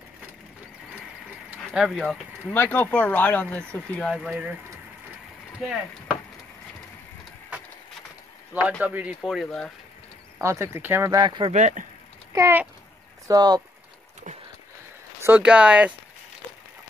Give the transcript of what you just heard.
There we go. We might go for a ride on this with you guys later. Okay. A lot of WD-40 left. I'll take the camera back for a bit. Okay. So guys,